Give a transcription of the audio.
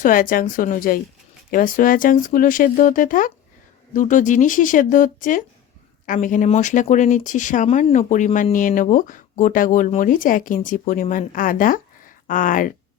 Soya chunks অনুযায়ী। এবার soya চাংসগুলো সেদ্ধ হতে থাক, দুটো জিনিসই সেদ্ধ হচ্ছে। আমি এখানে মশলা করে নিচ্ছি। সামান্য পরিমাণ নিয়ে নেব গোটা গোলমরিচ, 1 ইঞ্চি পরিমাণ আদা আর